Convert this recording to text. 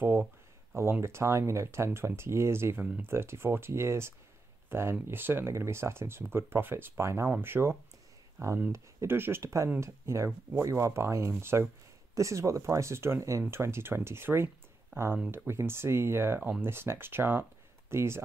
For a longer time, 10, 20 years, even 30, 40 years, then you're certainly going to be sat in some good profits by now, I'm sure. And it does just depend, what you are buying. So this is what the price has done in 2023, and we can see on this next chart, these